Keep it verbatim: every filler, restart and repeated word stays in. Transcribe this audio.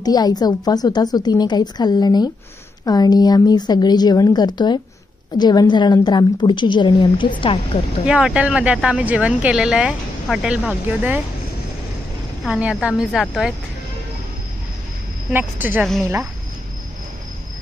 ती आईचा उपवास होता, सो तिने काहीच खाल्लं नाही आणि आम्ही सगळे जेवण करतोय. जेवण झाल्यानंतर आम्ही पुढची जर्नी आमची स्टार्ट करतोय. या हॉटेलमध्ये आता आम्ही जेवण केलेलं आहे, हॉटेल भाग्योदय, आणि आता आम्ही जातोय नेक्स्ट जर्नीला.